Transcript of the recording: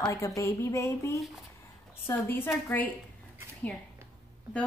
Like a baby baby. So these are great. Here.